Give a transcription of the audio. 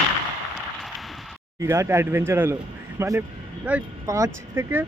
বিরাট adventure হলো, মানে প্রায় 5 থেকে